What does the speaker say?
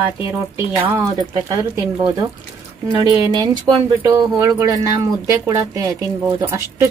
ಚಪಾತಿ, ರೊಟ್ಟಿ ಯಾವುದಕ್ಕೆ ಬೇಕಾದರೂ ತಿನ್ಬೋದು. ನೋಡಿ, ನೆಂಚ್ಕೊಂಡ್ಬಿಟ್ಟು ಹೋಳುಗಳನ್ನ ಮುದ್ದೆ ಕೂಡ ತಿನ್ಬೋದು, ಅಷ್ಟು.